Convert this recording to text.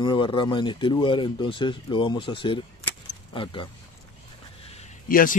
Nueva rama en este lugar, entonces lo vamos a hacer acá. Y así.